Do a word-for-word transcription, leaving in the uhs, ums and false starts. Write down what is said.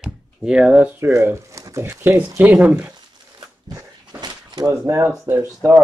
Yeah, that's true. If Case Keenum was announced their starter.